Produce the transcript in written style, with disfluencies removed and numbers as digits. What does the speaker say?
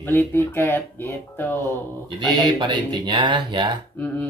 Beli tiket gitu. Jadi pada intinya ya.